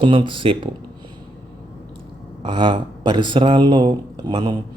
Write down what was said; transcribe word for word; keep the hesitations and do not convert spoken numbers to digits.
ఉన్నంతసేపు ఆ పరిసరాల్లో మనం.